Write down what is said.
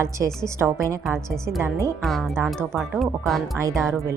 కాల్చేసి stove పైన కాల్చేసి దాన్ని దాంతోపాటు ఒక 5-6.